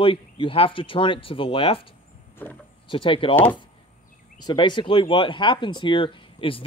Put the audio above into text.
You have to turn it to the left to take it off. So basically what happens here is